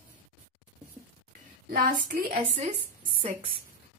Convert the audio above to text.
Lastly, S is 6.